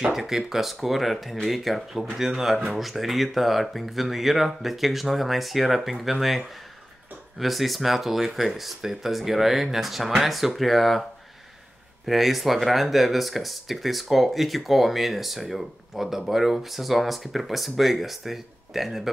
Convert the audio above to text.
Kaip kas kur, ar ten veikia, ar plukdina, ar neuždaryta, ar pingvinų yra, bet kiek žinau, tenais yra pingvinai visais metų laikais. Tai tas gerai, nes čionais jau prie Isla Grande viskas, tik tais iki kovo mėnesio jau, o dabar jau sezonas kaip ir pasibaigęs, tai ten nebe.